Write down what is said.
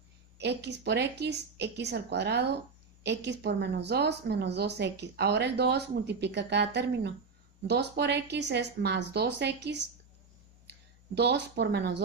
X por x, x al cuadrado, x por menos 2, menos 2x. Ahora el 2 multiplica cada término. 2 por x es más 2x, 2 por menos